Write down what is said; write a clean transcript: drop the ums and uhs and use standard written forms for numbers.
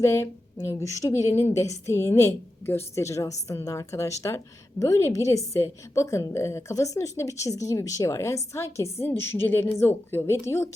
Ve güçlü birinin desteğini gösterir aslında arkadaşlar. Böyle birisi bakın kafasının üstünde bir çizgi gibi bir şey var. Yani sanki sizin düşüncelerinizi okuyor ve diyor ki